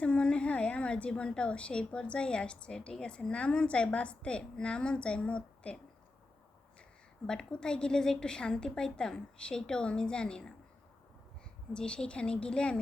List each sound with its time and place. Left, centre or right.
0.0 s a woman's voice: left
7.3 s a woman's voice: centre
11.7 s a woman's voice: centre